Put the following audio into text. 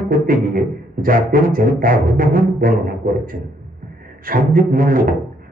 করতে গিয়ে যা পেয়েছেন তা হুবহু বর্ণনা করেছেন। সামাজিক মূল্যবোধ।